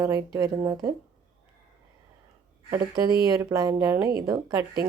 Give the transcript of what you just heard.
Rate വരുന്നത്. അടുത്തത് ഈ ഒരു പ്ലാന്റാണ്. ഇത് കട്ടിങ്.